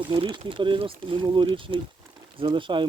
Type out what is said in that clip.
Однорічний прирост, минулорічний, залишаємо.